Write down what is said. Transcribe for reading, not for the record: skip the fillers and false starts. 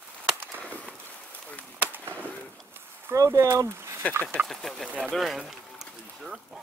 Throw down. Yeah, they're in. Are you sure?